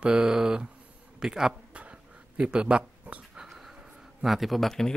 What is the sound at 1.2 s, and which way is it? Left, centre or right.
Speech, centre.